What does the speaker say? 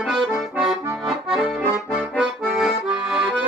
(no speech)